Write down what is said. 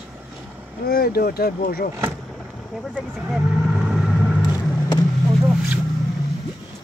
Ey, doota, boozhoo. Boozhoo.